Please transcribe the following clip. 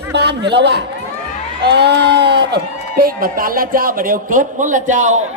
บ้านเหียแล้วว่ะ เออ ปิ๊กบ่ตันละเจ้า บ่าเดี่ยวเกิดหมดละเจ้า